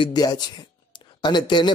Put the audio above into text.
વિદ્યા છે અને તેને.